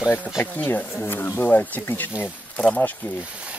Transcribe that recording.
Проекта какие бывают типичные промашки?